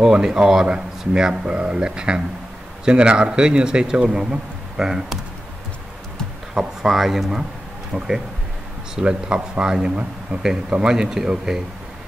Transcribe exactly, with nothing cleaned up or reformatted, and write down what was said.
អូអានេះ or បាទសម្រាប់លក្ខខណ្ឌអញ្ចឹងកណាអត់ឃើញយើងសេចូលមកមកបាទ top five អញ្ចឹងមក OK select top five អញ្ចឹងមក OK តោះមកយើងចុច OK។